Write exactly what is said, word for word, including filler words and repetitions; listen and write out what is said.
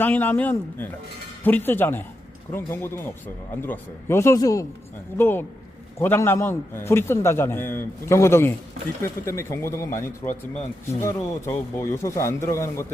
고장이 나면 네. 불이 뜨잖아요. 그런 경고등은 없어요. 안 들어왔어요. 요소수도 고장 나면 네. 불이 뜬다잖아요. 네, 경고등이. DPF 때문에 경고등은 많이 들어왔지만 추가로 저 뭐 요소수 안 들어가는 것들.